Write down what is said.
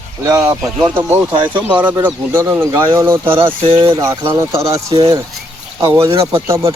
એટલે આ ભજવાળ તો બહુ થાય છે મારા બેટા. ભૂંડાનો ને ગાયોનો ત્રાસ છે ને આખલાનો ત્રાસ છે. આ ઓજના પત્તા.